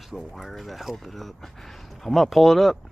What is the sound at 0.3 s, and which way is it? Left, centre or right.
Speech, centre.